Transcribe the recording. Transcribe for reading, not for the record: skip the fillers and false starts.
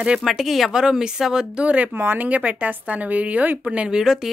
రేపు మట్టికి ఎవరో మిస్ అవ్వద్దు, రేపు మార్నింగే పెట్టేస్తాను వీడియో. ఇప్పుడు నేను వీడియో.